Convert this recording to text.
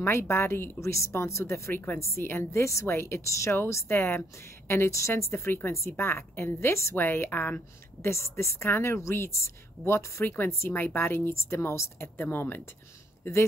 My body responds to the frequency, and this way it shows and it sends the frequency back. And this way, the scanner reads what frequency my body needs the most at the moment. This